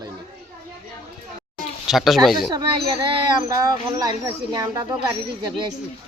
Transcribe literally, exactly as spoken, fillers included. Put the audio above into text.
সাতটার সময় আইছেন? সময় ইয়ে আমরা এখন লাইন পাইছি না, আমরা তো গাড়ি রিজার্ভে আছি।